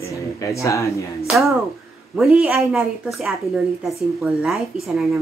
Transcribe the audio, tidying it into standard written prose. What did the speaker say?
Eh, kahit saan yan. So, muli ay narito si Ate Lolita Simple Life. Isa na naman.